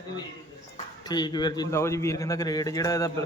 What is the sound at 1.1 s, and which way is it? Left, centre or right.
A man's voice, centre.